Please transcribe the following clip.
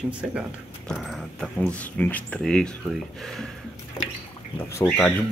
Sossegado. Tá com uns 23, foi. Dá pra soltar de